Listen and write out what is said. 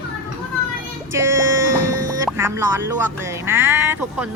จืดน้ำร้อนลวกเลยนะ ทุกคน